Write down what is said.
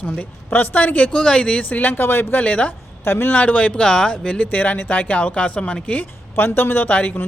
ఉంది. ప్రస్తుతానికి ఎక్కువగా ఇది శ్రీలంక వైపుగా లేదా తమిళనాడు వైపుగా వెళ్ళి తీరాన్ని తాకే అవకాశం మనకి 19వ తారీఖు నుంచి.